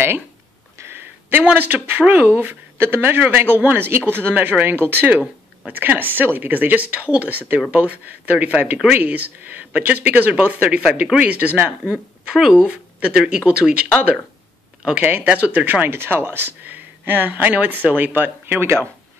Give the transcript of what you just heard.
Okay. They want us to prove that the measure of angle 1 is equal to the measure of angle 2. Well, it's kind of silly because they just told us that they were both 35 degrees, but just because they're both 35 degrees does not prove that they're equal to each other. Okay, that's what they're trying to tell us. I know it's silly, but here we go.